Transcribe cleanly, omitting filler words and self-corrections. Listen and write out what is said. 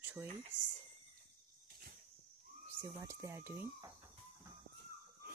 Choice. See what they are doing.